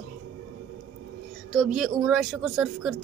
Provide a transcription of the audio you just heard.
तो अब ये उमर आयशा को सर्व करते।